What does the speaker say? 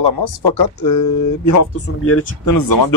Alamaz. Fakat bir hafta sonu bir yere çıktığınız zaman